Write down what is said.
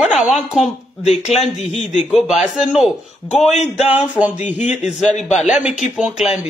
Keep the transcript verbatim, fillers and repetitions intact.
When I wan come, dey climb the hill, dey go back. I say no, going down from the hill is very bad. Let me keep on climbing.